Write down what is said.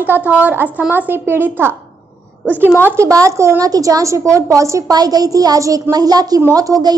का था और अस्थमा से पीड़ित था। उसकी मौत के बाद कोरोना की जांच रिपोर्ट पॉजिटिव पाई गई थी। आज एक महिला की मौत हो गई।